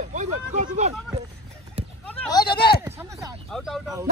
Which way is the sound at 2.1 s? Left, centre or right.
Centre.